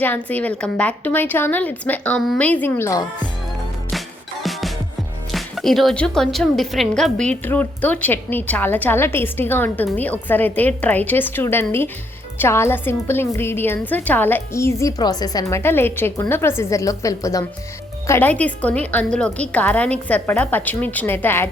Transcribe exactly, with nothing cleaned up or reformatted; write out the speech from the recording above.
Jhansi, welcome back to my channel. It's my amazing vlogs. ఈరోజు కొంచెం డిఫరెంట్గా బీట్రూట్తో చట్నీ చాలా చాలా టేస్టీగా ఉంటుంది. ఒకసారి అయితే ట్రై చేసి చూడండి. చాలా సింపుల్ ఇంగ్రీడియంట్స్, చాలా ఈజీ ప్రాసెస్ అనమాట. లేట్ చేయకుండా ప్రొసీజర్లోకి వెళ్ళిపోదాం. కడాయి తీసుకొని అందులోకి కారానికి సరిపడా పచ్చిమిర్చిని అయితే యాడ్.